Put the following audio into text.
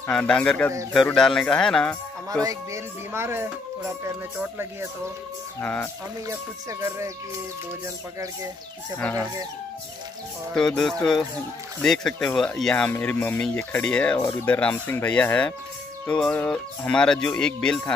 हाँ, डांगर का धरू डालने का है ना। हमारा एक बैल बीमार है, थोड़ा पैर में चोट लगी है, तो हाँ हम ये खुद से कर रहे हैं कि दो जन पकड़ के पीछे पकड़ के। तो दोस्तों देख सकते हो यहाँ मेरी मम्मी ये खड़ी है और उधर राम सिंह भैया है। तो हमारा जो एक बेल था।